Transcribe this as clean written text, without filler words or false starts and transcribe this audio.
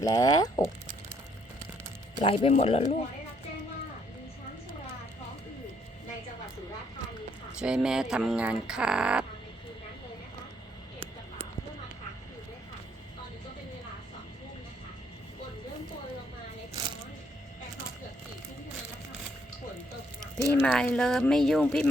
แล้ว ไหลไปหมดแล้วลูก ได้รับแจ้งว่ามีช้างชราท้องอืดในจังหวัดสุราษฎร์ธานีค่ะ ช่วยแม่ทำงานครับ ในคืนนั้นเลยนะคะ เก็บกระเป๋าเพื่อมาค้างคืนด้วยค่ะ ตอนนี้ก็เป็นเวลา2 ทุ่มนะคะฝนเริ่มโปรยลงมาเล็กน้อย แต่พอเกือบ4 ทุ่มเท่านั้นนะคะฝนตกหนัก พี่ไมเลิฟไม่ยุ่งพี่